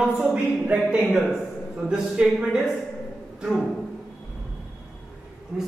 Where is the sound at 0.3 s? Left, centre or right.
Centre.